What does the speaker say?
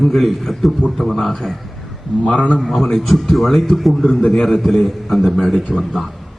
கண்களில் கட்டுப்போட்டவனாக மரணம் அவனை சுற்றி வளைத்துக் கொண்டிருந்த நேரத்திலே அந்த மேடைக்கு வந்தான்.